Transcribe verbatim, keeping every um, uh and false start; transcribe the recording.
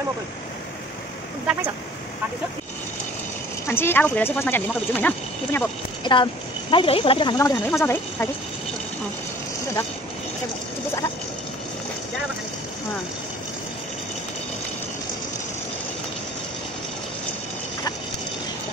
ब्यागमै छ। हामी चाहिँ आगो फुकेर चाहिँ फर्स्टमा चाहिँ हामीले मकै भुट्छौँ होइन। यो पनि अब यता बाहिरतिर है, खोलातिर खानु, जङ्गलतिर खानु है, मजा आउँछ है खालको। अँ, मिठो हुन्छ। अँ।